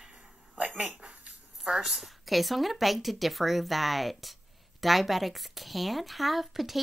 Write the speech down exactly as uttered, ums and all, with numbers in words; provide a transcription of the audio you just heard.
Like me. First. Okay, so I'm gonna beg to differ that diabetics can have potatoes.